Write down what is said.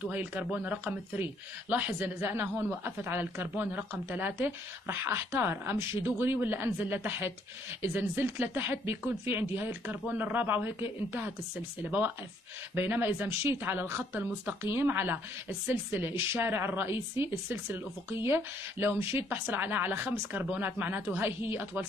وهي الكربون رقم 3. لاحظ إذا أنا هون وقفت على الكربون رقم 3 رح أحتار أمشي دغري ولا أنزل لتحت. إذا نزلت لتحت بيكون في عندي هاي الكربون الرابعة وهيك انتهت السلسلة، بوقف. بينما إذا مشيت على الخط المستقيم على السلسلة الشارع الرئيسي السلسلة الأفقية، لو مشيت بحصل على 5 كربونات، معناته هاي هي أطول.